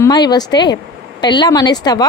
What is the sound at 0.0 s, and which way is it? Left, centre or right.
A woman's voice, centre.